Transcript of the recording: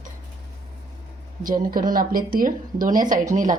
जेणेकरून आपले तीळ दोन्ही साईडनी लागतील.